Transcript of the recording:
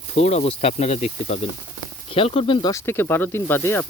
থোড় অবস্থা আপনারা দেখতে পাবেন। খেয়াল করবেন 10 থেকে 12 দিন বাদে।